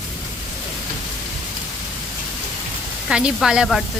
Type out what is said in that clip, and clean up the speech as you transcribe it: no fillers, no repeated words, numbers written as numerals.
కానీ భలే పడుతుంది.